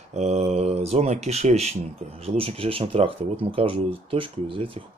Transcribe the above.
Зона кишечника, желудочно-кишечного тракта. Вот мы каждую точку из этих